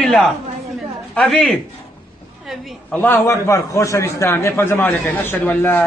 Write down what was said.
الله. ئەڤین. الله أكبر. خۆشەویستان لێ پەنجەمالەکەین. أشهد أن لا.